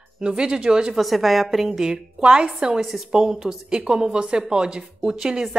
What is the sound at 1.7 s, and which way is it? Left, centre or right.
Speech, centre.